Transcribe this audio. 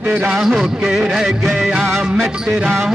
तेरा होके रह गया, मैं तेरा।